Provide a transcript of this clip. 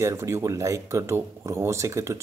यार वीडियो को लाइक कर दो और हो सके तो।